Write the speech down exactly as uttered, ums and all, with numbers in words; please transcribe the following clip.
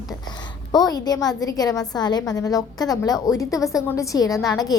അപ്പോൾ ഇതേമാതിരി ഗരം മസാലയും അതേപോലെ ഒക്കെ നമ്മൾ ഒരു ദിവസം കൊണ്ട് ചെയ്യണമെന്നാണ്.